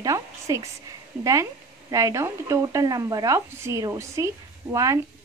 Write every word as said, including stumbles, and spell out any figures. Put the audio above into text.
Down six. Then write down the total number of zeros. See, one.